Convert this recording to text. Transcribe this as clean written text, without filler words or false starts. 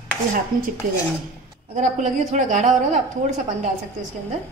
तो ये हाथ में चिपकेगा नहीं। अगर आपको लगे थोड़ा गाढ़ा हो रहा है तो आप थोड़ा सा पानी डाल सकते हो इसके अंदर।